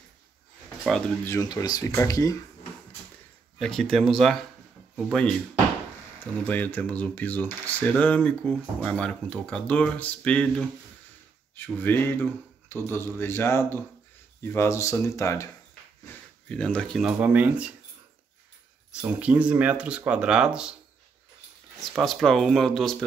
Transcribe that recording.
O quadro de disjuntores fica aqui. E aqui temos o banheiro. Então no banheiro temos um piso cerâmico, um armário com toucador, espelho, chuveiro, todo azulejado e vaso sanitário. Virando aqui novamente, são 15 metros quadrados, espaço para uma ou duas pessoas.